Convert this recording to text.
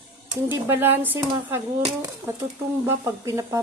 Hindi balanse, mga kaguro. Matutumba pag pinapa.